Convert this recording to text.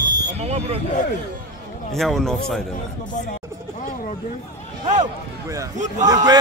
Ihe awụ na offside na. Lekwe.